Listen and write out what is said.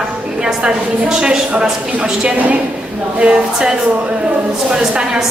Miasta i Gminy Krzyż oraz gmin ościennych w celu skorzystania.